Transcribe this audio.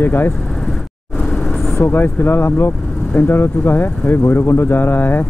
Guys. So guys फिलहाल हम लोग एंटर हो चुका है, अभी भैरवकुंड जा रहा है।